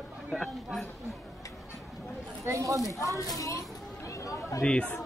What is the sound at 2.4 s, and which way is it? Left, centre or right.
Speech, right.